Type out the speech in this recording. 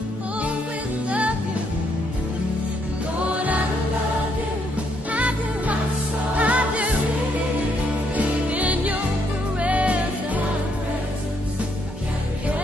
Oh, we love you. Lord, I love you. I do. I do. In your presence.